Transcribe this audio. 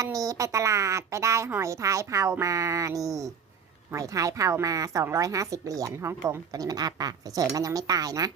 วันนี้ไปตลาดไปได้หอยท้ายเผามานี่ หอยท้ายเผามา 250 เหรียญฮ่องกงตัวนี้มันอาปากเฉยๆมันยังไม่ตายนะ